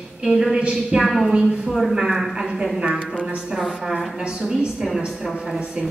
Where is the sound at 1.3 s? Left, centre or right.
Centre.